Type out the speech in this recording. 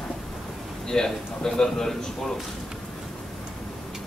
Iya, November 2010.